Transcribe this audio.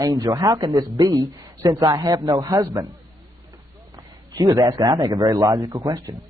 Angel, "How can this be, since I have no husband?" She was asking, I think, a very logical question.